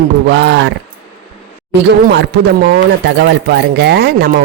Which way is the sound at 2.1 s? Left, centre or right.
Right.